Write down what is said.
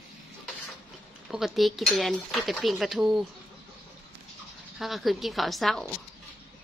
ປົກກະຕິກິນແຕ່ປີ້ງປາທູ ເຮົາກໍຂຶ້ນກິນເຂົ້າເຊົ້າ.